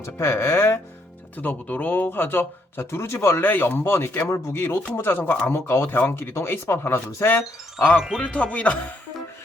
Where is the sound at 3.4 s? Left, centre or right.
Left.